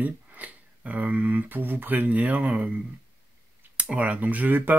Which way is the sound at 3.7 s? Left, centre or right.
Right.